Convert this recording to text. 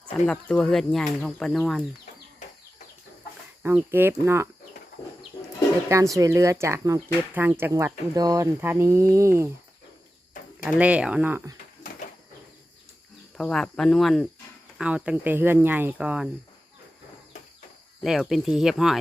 สำหรับตัวเฮือนใหญ่ของป้านวล น้องเก็บเนาะ ในการช่วยเหลือจากน้องเก็บทางจังหวัดอุดรธานี ก็แล้วเนาะ เพราะว่าป้านวลเอาตั้งแต่เฮือนใหญ่ก่อน แล้วเป็นที่เรียบร้อย